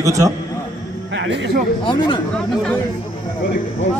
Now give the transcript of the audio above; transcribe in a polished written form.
छ।